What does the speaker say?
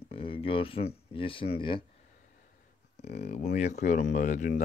Görsün, yesin diye. Bunu yakıyorum böyle dünden.